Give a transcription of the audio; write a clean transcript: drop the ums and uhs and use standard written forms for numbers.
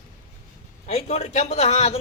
ಐತ್ ನೋಡ್ರಿ ಕೆಂಪದ. ಹಾಂ, ಅದು.